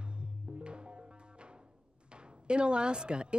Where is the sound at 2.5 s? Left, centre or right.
Right.